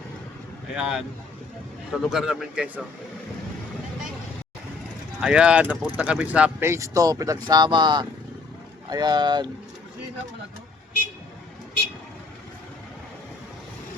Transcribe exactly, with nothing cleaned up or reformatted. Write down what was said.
Ayan. Sa lugar namin guys, oh. Ayan, napunta kami sa Pesto, pinagsama. Ayan.